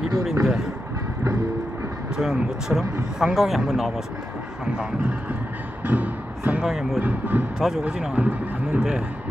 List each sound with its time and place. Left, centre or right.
0.2 s a sound: centre
2.1 s speech: centre
5.9 s music: right
6.6 s speech: centre
7.0 s speech: right
7.5 s speech: centre
7.8 s speech: centre